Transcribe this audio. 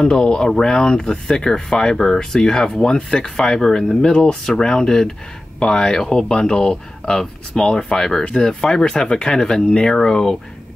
Bundle around the thicker fiber, so you have one thick fiber in the middle surrounded by a whole bundle of smaller fibers. The fibers have a kind of a narrow